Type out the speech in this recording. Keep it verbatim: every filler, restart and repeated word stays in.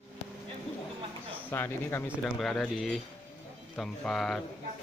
Saat ini kami sedang berada di tempat.